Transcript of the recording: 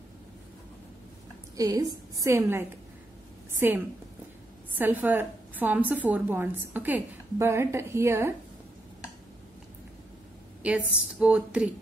Is same, like same sulfur forms 4 bonds. Okay, but here SO3.